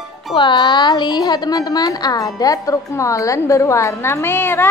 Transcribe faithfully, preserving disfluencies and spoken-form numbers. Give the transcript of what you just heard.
Wah, lihat teman-teman, ada truk molen berwarna merah.